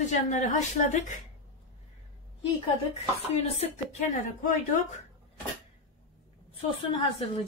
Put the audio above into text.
Patlıcanları haşladık. Yıkadık. Suyunu sıktık, kenara koyduk. Sosunu hazırlayacağız.